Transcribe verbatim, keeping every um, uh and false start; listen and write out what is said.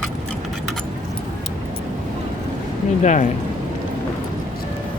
ไม่ได้